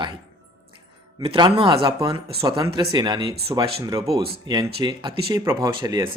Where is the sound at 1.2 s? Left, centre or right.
Centre.